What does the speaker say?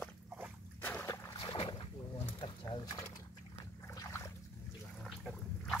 អូទឹកជ្រៅ។ ទឹក។